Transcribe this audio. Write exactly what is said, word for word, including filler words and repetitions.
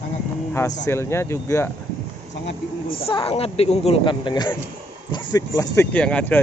Hasilnya juga Sangat diunggulkan. Sangat diunggulkan dengan plastik-plastik yang ada.